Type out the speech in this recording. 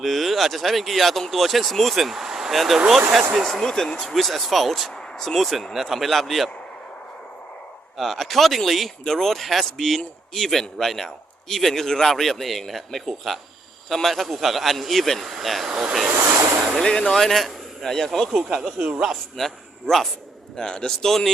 หรืออาจจะใช้เป็นกริยาตรงตัวเช่น smoothen นะ The road has been smoothened with asphalt. Smoothen นะทำให้ราบเรียบ Accordingly, the road has been even right now. Even ก็คือราบเรียบนั่นเองนะฮะไม่ขรุขระถ้าขรุขระก็ uneven นะโอเคเล็กๆน้อยๆนะฮะอย่างคำว่าขรุขระก็คือ rough นะ rough The stony.